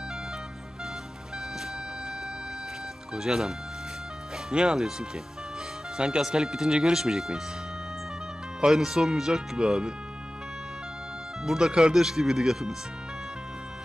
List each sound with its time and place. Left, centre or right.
3.2 s speech: centre
8.5 s speech: centre
11.4 s speech: centre